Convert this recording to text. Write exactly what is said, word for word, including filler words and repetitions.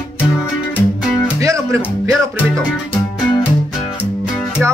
Fierro primo, fierro primito.